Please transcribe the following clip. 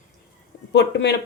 పొట్టు మీద.